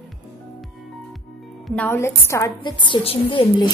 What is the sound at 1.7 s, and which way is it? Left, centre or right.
A woman's voice, centre.